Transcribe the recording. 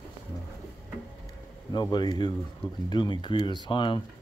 Nobody who can do me grievous harm.